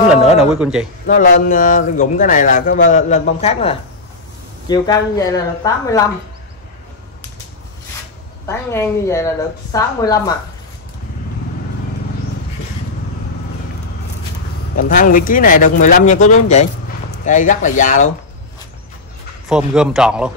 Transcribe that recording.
Lên nữa nè quý cô anh chị. Nó lên rụng cái này là cái lên bông khác nè. Chiều cao như vậy là được 85. Tán ngang như vậy là được 65 ạ. Hoành thân vị trí này được 15 nha cô chú anh chị. Cây rất là già luôn. Phôm gom tròn luôn.